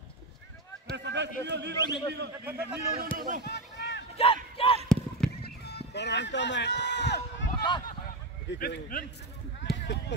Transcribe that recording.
Venstre, venstre, lige nu, lige nu, lige nu, lige nu, nu, nu. Godt anker, mand.